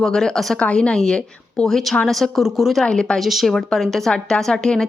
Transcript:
वगैरे असं काही नाही आहे. पोहे छान असं कुरकुरीत राहिले पाहिजे शेवटपर्यंत. त्यासाठी आहे ना.